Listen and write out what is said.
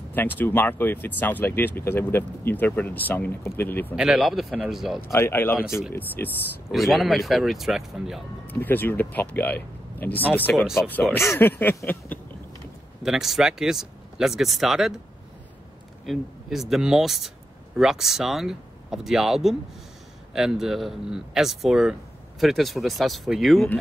Thanks to Marco if it sounds like this, because I would have interpreted the song in a completely different way. And I love the final result. I love it too. It's really, it's one of my favorite tracks from the album. Because you're the pop guy, and this is the second pop song. The next track is Let's Get Started. It is the most rock song of the album. And as for Fairytales for the Stars for you,